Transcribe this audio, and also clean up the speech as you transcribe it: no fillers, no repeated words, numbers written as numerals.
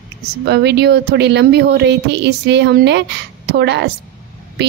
Video थोड़ी लंबी हो रही थी, इसलिए हमने थोड़ा।